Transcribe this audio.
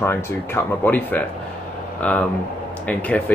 Trying to cut my body fat, and caffeine.